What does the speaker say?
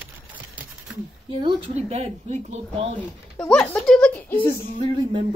Yeah, that looks really bad, really low quality. But what? But dude, look. This is literally membrane.